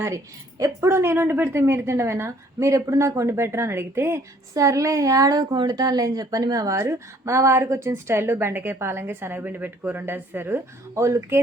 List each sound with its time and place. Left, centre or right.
0.6 s speech: right
6.7 s speech: right